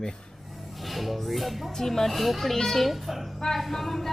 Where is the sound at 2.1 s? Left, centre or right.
Centre.